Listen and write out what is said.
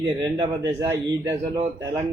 ఇది రెండవ దశ. ఈ దశలో తెలంగాణ.